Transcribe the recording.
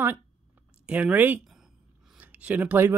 Henry shouldn't have played with.